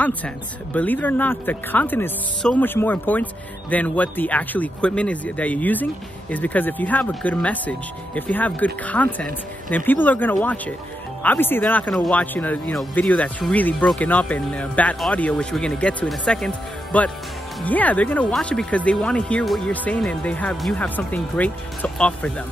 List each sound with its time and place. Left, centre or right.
0.7 s speech: centre